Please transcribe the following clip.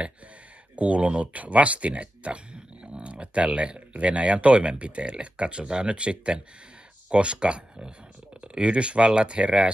Kuulunut vastinetta tälle Venäjän toimenpiteelle. Katsotaan nyt sitten, koska Yhdysvallat herää.